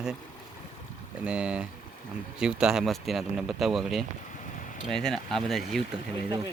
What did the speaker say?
છે અને આમ જીવતા છે મસ્તીના, તમને બતાવવું આગળ. ભાઈ છે ને આ બધા જીવતા છે ભાઈ, જો.